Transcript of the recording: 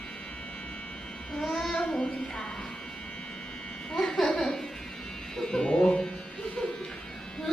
เออหูสิขา โอ้